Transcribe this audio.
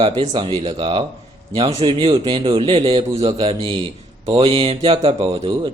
ပင့်ဆောင်၍၎င်း၊ ညောင်ရွှေမြို့အတွင်းသို့ လှည့်လည်ပူဇော်ခံမည့် ဘော်ရင်ပြသာဒ်ပေါ်သို့